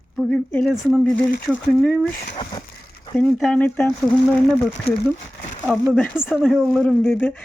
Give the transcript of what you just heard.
Bu bir Elazığ'ın biberi çok ünlüymüş. Ben internetten tohumlarına bakıyordum. Abla ben sana yollarım dedi.